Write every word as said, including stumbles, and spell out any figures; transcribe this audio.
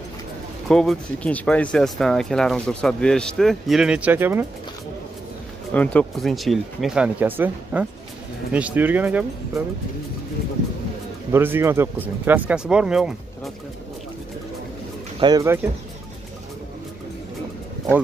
Cobalt ikkinchi pozitsiyasidan akalarimiz ruxsat berishdi. Yili necha aka buni? o'n to'qqizinchi yil mexanikasi, ha? Nechta yurgan aka bu? Bir yuz yigirma to'qqiz ming. Kraskasi bormi, yo'qmi? Kraskasi bor. Qayerda aka?